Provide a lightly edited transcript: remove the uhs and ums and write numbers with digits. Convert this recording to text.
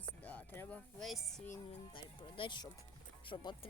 Да, треба весь свій інвентар продати, щоб отримати.